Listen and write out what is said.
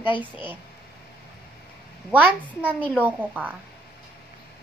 Guys eh. Once na niloko ka,